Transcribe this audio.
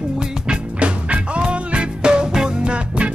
Week, only for one night.